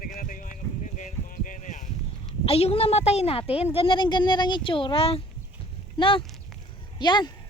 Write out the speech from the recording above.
Ay, yung namatay natin, gana rin itsura. No? Yan.